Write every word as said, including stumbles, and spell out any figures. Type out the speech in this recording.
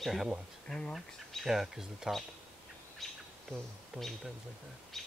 They're hemlocks. Hemlocks? Yeah, because the top bone, bone bends like that.